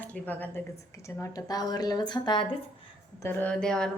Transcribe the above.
असली बघा लगेच किचन वाटत आवरलेलंच होता आधीच. तर देवाला.